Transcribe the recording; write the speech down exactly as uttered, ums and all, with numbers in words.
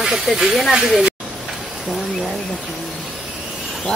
করতে দিবে না দিবে। কেমন যায় দেখো।